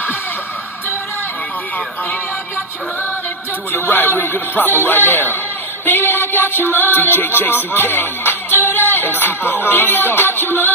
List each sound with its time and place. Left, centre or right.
3.9 s music: left